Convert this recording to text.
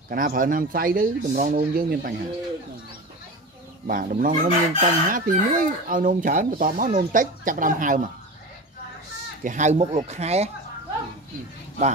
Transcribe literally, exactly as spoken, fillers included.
កាលណាប្រើថ្នាំសៃទៅតម្រងនោមយើងមានបញ្ហាបាទតម្រងនោមមានបញ្ហាទីមួយឲ្យនោមច្រើនបន្ទាប់មកនោមតិចចាប់ផ្ដើមហើមគេហៅមុខលោកខែ។ បាទ។